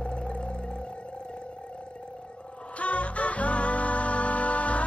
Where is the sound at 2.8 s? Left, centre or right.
Left.